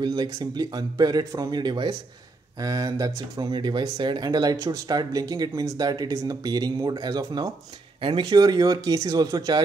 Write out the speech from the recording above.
Will like simply unpair it from your device, and that's it from your device side. And the light should start blinking. It means that it is in the pairing mode as of now. And make sure your case is also charged.